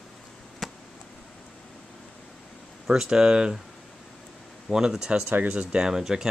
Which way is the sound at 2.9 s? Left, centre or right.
Centre.